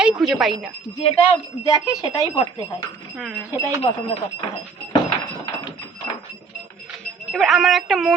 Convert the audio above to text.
খুঁজে পাই না। যেটা দেখে সেটাই পড়তে হয়, সেটাই পছন্দ করতে হয়। এবার আমার একটা মন।